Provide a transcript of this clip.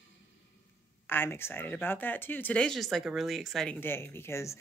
I'm excited about that too. Today's just like a really exciting day because